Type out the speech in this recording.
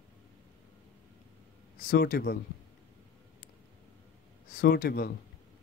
Suitable, suitable.